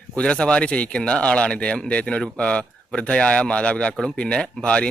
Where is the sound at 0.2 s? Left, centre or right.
Centre.